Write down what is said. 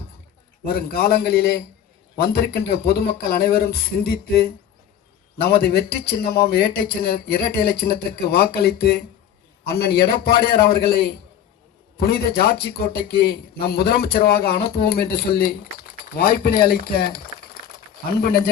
வரும் காலங்களிலே வந்திருக்கின்ற பொதுமக்கள் அனைவரும் சிந்தித்து நமது வெற்றி சின்னமாம் இரட்டை இலை சின்னத்திற்கு வாக்களித்து அண்ணன் எடப்பாடியார் அவர்களை புனித ஜார்ஜி கோட்டைக்கு நம் முதலமைச்சராக அனுப்புவோம் என்று சொல்லி வாய்ப்பினை அளித்த அன்பு நெஞ்ச.